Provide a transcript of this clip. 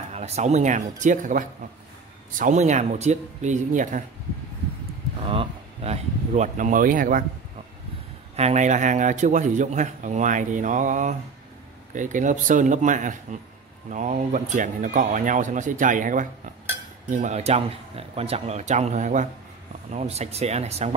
Là 60.000 một chiếc ha các bác. 60.000 một chiếc ly giữ nhiệt ha. Đó, đây, ruột nó mới ha các bác. Đó. Hàng này là hàng chưa qua sử dụng ha. Ở ngoài thì nó cái lớp sơn lớp mạ nó vận chuyển thì nó cọ vào nhau thì nó sẽ chảy ha các bác. Đó. Nhưng mà ở trong, quan trọng là ở trong thôi ha các bác. Đó, nó sạch sẽ này, sáng.